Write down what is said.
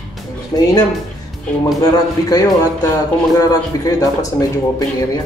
Mas mainam kung magra-rugby kayo at kung magra-rugby kayo dapat sa medyo open area.